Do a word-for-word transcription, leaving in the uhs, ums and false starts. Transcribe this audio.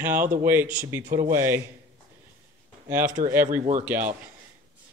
How the weight should be put away after every workout.